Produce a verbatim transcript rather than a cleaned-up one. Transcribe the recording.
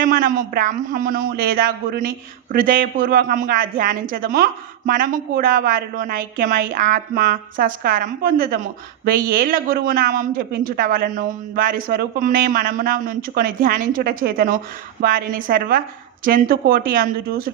మనము బ్రాహ్మమును లేదా గురుని హృదయపూర్వకంగా ధ్యానించదమో మనము కూడా వారిలో ఐక్యమై ఆత్మ సంస్కారం పొందదము. వెయ్యేళ్ల గురువు నామం జపించుట వలన, వారి స్వరూపంనే మనమున నుంచుకొని ధ్యానించుట చేతను, వారిని సర్వ జంతుకోటి అందు చూసు.